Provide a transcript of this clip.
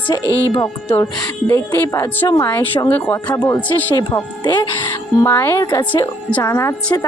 এই ভক্তর। দেখতেই পাচ্ছ মায়ের সঙ্গে কথা বলছে, সেই ভক্তের মায়ের কাছে জানাচ্ছে।